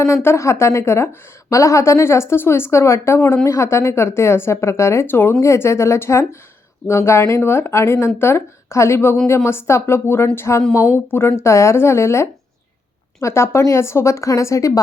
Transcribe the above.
नंतर हाताने करा. मला हाताने जास्त सोयीस्कर वाटतं म्हणून मी हाताने करते. अशा प्रकारे चोळून घ्यायचं आहे त्याला छान गाळणीवर आणि नंतर खाली बघून घ्या, मस्त आपलं पुरण छान मऊ पुरण तयार झालेलं आहे. आता आपण यासोबत खाण्यासाठी.